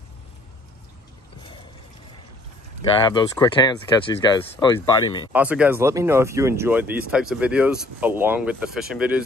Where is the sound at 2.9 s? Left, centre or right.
Centre.